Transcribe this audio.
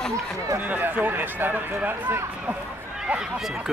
Some good.